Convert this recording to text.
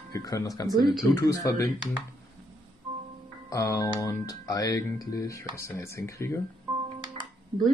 Wir können das Ganze mit Bluetooth verbinden. Und eigentlich, wenn ich es denn jetzt hinkriege.